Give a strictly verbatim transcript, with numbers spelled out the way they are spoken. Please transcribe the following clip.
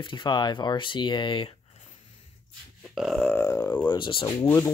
fifty-five R C A, uh, what is this, a wood